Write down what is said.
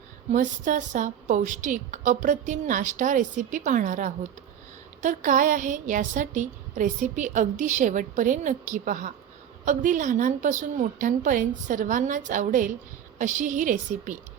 मस्त असा पौष्टिक अप्रतिम नाश्ता रेसिपी पाहणार आहोत. तर काय आहे यासाठी रेसिपी अगदी शेवटपर्यंत नक्की पहा. अगदी लहानांपासून मोठ्यांपर्यंत सर्वांनाच आवडेल अशी ही रेसिपी.